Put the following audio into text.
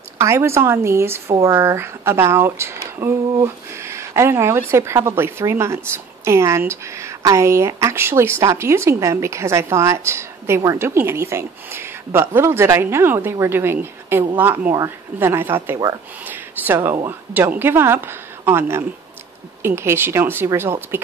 I was on these for about, I don't know, I would say probably 3 months. And I actually stopped using them because I thought they weren't doing anything. But little did I know they were doing a lot more than I thought they were. So don't give up on them in case you don't see results,